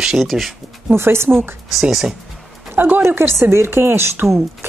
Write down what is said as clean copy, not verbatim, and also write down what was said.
Sítios. No Facebook? Sim, sim. Agora eu quero saber quem és tu.